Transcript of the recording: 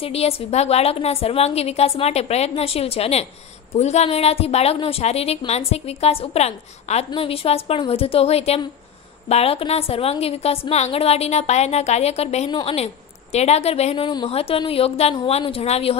ICDS વિભાગ બાળકના સર્વાંગી વિકાસ માટે પ્રયત્નશીલ છે અને ભૂલકા મેળાથી બાળકનો શારીરિક, માનસિક વિકાસ ઉપરાંત આત્મવિશ્વાસ પણ વધતો હોય તેમ બાળકના સર્વાંગી વિકાસમાં આંગણવાડીના પાયાના કાર્યકર બહેનો અને તેડાગર બહેનોનું મહત્વનું યોગદાન હોવાનું જણાવ્યું.